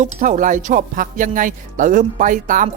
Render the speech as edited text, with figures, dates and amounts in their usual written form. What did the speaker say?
ซุปเท่าไหร่ชอบผักยังไง เติมไปตาม